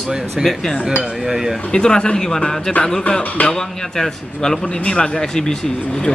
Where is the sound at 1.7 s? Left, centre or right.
Left.